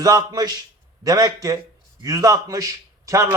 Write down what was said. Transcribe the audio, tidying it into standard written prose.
%60 demek ki %60 karla.